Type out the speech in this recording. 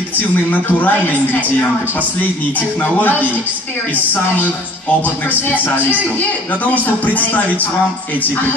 Эффективные натуральные ингредиенты, последние технологии и самых опытных специалистов. Для того, чтобы представить вам эти